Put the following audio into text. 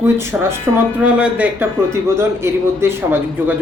Kuwait স্বরাষ্ট্র মন্ত্রণালয়ের একটা প্রতিবেদন এরই মধ্যে সামাজিক যোগাযোগ।